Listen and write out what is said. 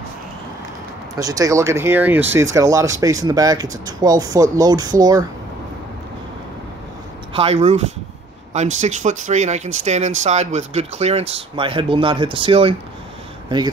As you take a look at here, you see it's got a lot of space in the back. It's a 12-foot load floor, high roof. I'm 6'3" and I can stand inside with good clearance. My head will not hit the ceiling. And you can